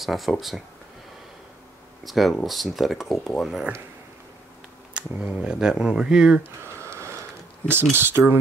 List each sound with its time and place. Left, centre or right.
0.0 s speech: centre
2.0 s speech: centre
4.9 s speech: centre
6.6 s a sound: right
7.9 s speech: right